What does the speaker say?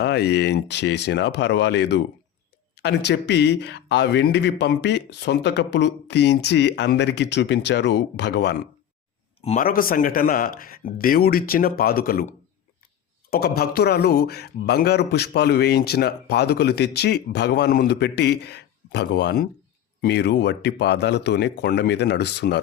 ఏం చేసినా పర్వాలేదు అని చెప్పి ఆ వెండివి పంపి సొంత కప్పులు తీయించి అందరికీ చూపించారు భగవాన్. మరొక సంఘటన, దేవుడిచ్చిన పాదుకలు. ఒక భక్తురాలు బంగారు పుష్పాలు వేయించిన పాదుకలు తెచ్చి భగవాన్ ముందు పెట్టి, భగవాన్, మీరు వట్టి పాదాలతోనే కొండ మీద నడుస్తున్నారు.